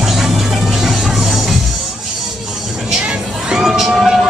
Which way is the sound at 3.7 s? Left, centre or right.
Centre.